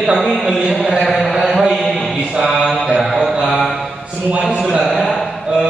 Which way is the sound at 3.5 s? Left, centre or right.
Centre.